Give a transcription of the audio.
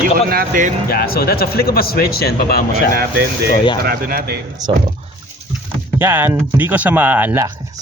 I-on natin. Yeah, so that's a flick of a switch and baba mo siya. On natin, then So, yeah. sarado natin. So, yan, hindi ko siya ma-unlock.